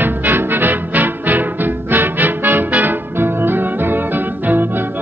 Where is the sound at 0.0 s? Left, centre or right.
Right.